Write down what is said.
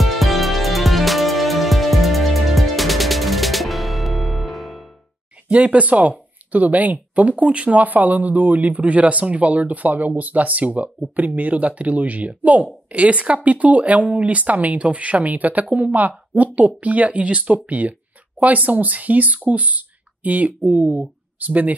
E aí, pessoal, tudo bem? Vamos continuar falando do livro Geração de Valor do Flávio Augusto da Silva, o primeiro da trilogia. Bom, esse capítulo é um listamento, é um fichamento, é até como uma utopia e distopia. Quais são os riscos e os benefícios?